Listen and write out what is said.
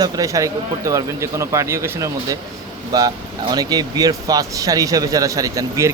আপনারা এই শাড়ি পরতে পারবেন যে কোনো পার্টি ওকেশনের মধ্যে, বা অনেকেই বিয়ের ফার্স্ট শাড়ি হিসাবে যারা শাড়ি চান, বিয়ের।